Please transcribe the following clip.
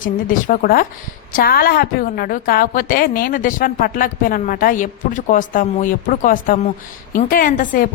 దిశ్వ కూడా చాలా హ్యాపీగా ఉన్నాడు. కాకపోతే నేను దిశ్వాన్ని పట్టలేకపోయాను అనమాట. ఎప్పుడు కోస్తాము, ఎప్పుడు కోస్తాము, ఇంకా ఎంతసేపు.